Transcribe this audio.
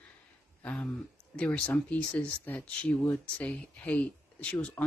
There were some pieces that she would say, hey, she was on.